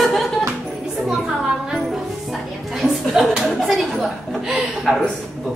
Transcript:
Ini semua kalangan loh bisa ya kan? Bisa dijual. Harus.